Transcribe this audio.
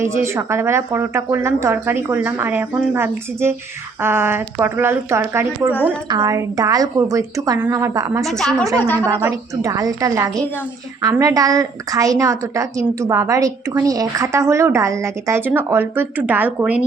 এই যে সকালবেলা পরোটা করলাম, তরকারি করলাম, আর এখন ভাবছি যে পটল আলুর তরকারি করব আর ডাল করব একটু, কারণ আমার শ্বশুরমশাই মানে বাবার একটু ডালটা লাগে। আমরা ডাল খাই না অতটা, কিন্তু বাবার একটুখানি এক হাতা হলেও ডাল লাগে, তাই জন্য অল্প একটু ডাল করে।